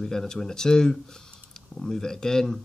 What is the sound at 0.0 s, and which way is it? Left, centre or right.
Speech, centre.